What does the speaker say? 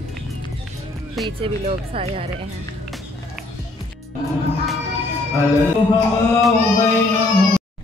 पीछे भी लोग सारे आ रहे हैं।